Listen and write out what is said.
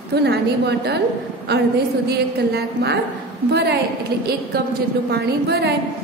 તો નાની બોટલ અડધે સુધી એક કલાકમાં ભરાય, એટલે એક કપ જેટલું પાણી ભરાય.